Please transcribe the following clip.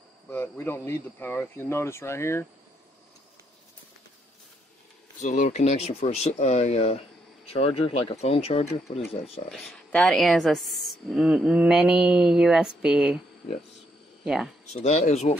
But we don't need the power. If you notice right here, there's a little connection for a charger, like a phone charger. What is that size? That is a mini USB. Yes. Yeah. So that is what